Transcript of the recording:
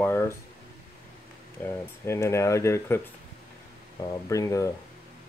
Wires and then alligator clips bring the